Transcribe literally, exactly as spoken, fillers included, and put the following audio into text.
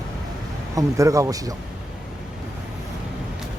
한번 들어가 보시죠.